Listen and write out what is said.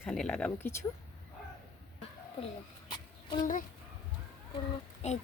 এখানে লাগাবো কিছু। এই।